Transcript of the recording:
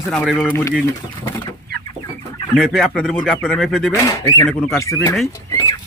আমরা এইভাবে মুরগি মেপে, আপনাদের মুরগি আপনারা মেপে দেবেন, এখানে কোনো কারচুপি নেই।